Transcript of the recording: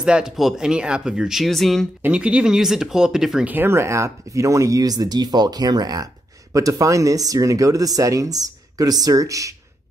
That to pull up any app of your choosing, and you could even use it to pull up a different camera app if you don't want to use the default camera app. But to find this, you're going to go to the settings, go to search,